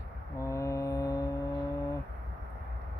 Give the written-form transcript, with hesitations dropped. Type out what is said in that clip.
อ๋อ